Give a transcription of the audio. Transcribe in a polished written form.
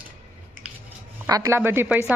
આટલા બધી પૈસા.